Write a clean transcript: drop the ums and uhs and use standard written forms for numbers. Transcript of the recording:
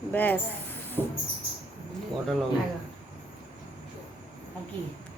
ব্যাস। কটা লবণ? আর কি?